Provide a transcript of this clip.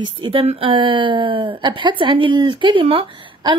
إذا أبحث عن الكلمة.